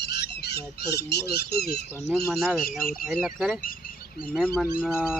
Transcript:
એટલે થોડુંક મોડું થઈ ગયું, પણ મહેમાન આવે એટલે આવું હાયલા કરે. અને મહેમાન.